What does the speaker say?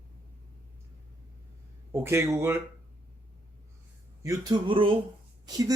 오케이 구글, 유튜브로 키드.